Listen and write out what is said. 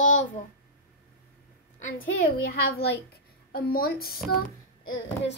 Lava. And here we have like a monster. His